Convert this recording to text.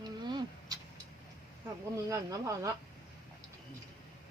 แซ่บกว่ามื้อนั้นเนาะพ่อเนาะ